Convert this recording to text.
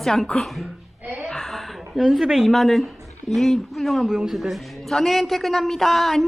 않고 연습에 임하는 이 훌륭한 무용수들. 저는 퇴근합니다. 안녕.